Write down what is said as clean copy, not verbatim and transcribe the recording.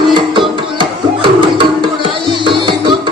నొప్పులు.